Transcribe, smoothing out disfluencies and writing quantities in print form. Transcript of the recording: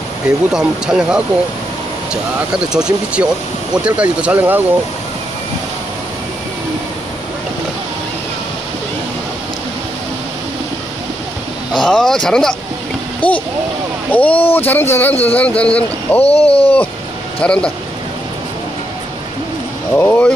배구도 한번 촬영하고, 저 아까도 조심비치 호텔까지도 촬영하고. 아, 잘한다. 오! 오, 잘한다, 잘한다, 잘한다, 잘한다. 오, 잘한다. 어이구.